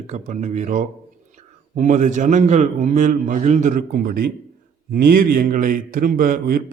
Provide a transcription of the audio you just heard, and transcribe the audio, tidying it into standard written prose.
பண்ணுவீரோ? உமது ஜனங்கள் உம்மில் மகிழ்ந்திருக்கும்படி நீர் எங்களை திரும்ப.